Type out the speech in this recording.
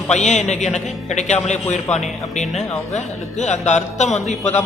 பையன் எனக்கு கிடைக்காமலே போயிருப்பானே அப்படின்னு அவங்களுக்கு அந்த அர்த்தம் வந்து இப்போதான்.